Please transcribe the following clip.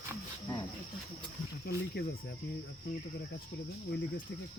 হ্যাঁ। আপনার লিকেজ আছে, আপনি আপনার মতো করে কাজ করে দেন, ওই লিকেজ থেকে।